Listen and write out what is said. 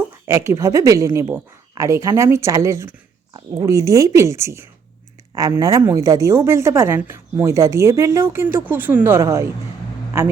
একইভাবে বেলে নেব। আর এখানে আমি চালের গুঁড়ি দিয়েই বেলছি, আপনারা ময়দা দিয়েও বেলতে পারেন, ময়দা দিয়ে বেললেও কিন্তু খুব সুন্দর হয়। আমি।